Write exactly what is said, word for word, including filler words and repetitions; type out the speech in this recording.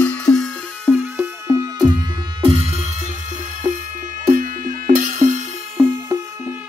(no speech)